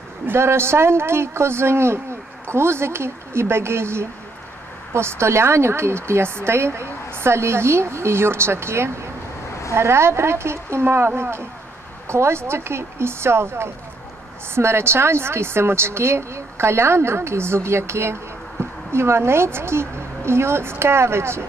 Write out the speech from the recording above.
Дорошенки й Козуні, Кузики і Бегеї, Постолянюки й П'ясти, Салії і Юрчаки, Ребрики і Малики, Костюки і Сьовки, Смеречанські й Симочки, Каляндруки й Зуб'яки, Іваницькі і Юскевичі.